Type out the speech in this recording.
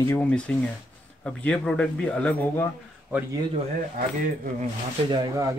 कि वो मिसिंग है। अब ये प्रोडक्ट भी अलग होगा और ये जो है आगे वहाँ पे जाएगा, आगे।